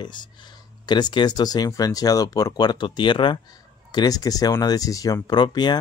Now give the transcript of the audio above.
¿Crees que esto sea influenciado por Cuarto Tierra? ¿Crees que sea una decisión propia?